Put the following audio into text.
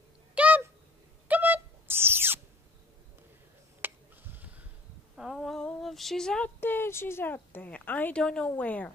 Come! Come on! Oh, well, if she's out there, she's out there. I don't know where.